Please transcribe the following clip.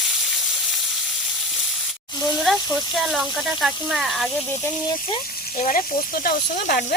বন্ধুরা, সর্ষে আর লঙ্কাটা কাকিমা আগে বেটে নিয়েছে, এবারে পোস্তটা ওর সঙ্গে বাটবে।